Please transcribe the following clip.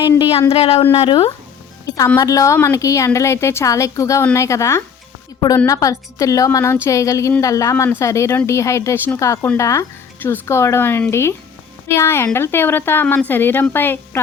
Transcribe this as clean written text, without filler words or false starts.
అండి, అందరూ ఎలా ఉన్నారు? ఈ సమ్మర్లో మనకి ఎండలు అయితే చాలా ఎక్కువగా ఉన్నాయి కదా. ఇప్పుడున్న పరిస్థితుల్లో మనం చేయగలిగిందల్లా మన శరీరం డీహైడ్రేషన్ కాకుండా చూసుకోవడం అండి. ఆ ఎండల తీవ్రత మన శరీరంపై.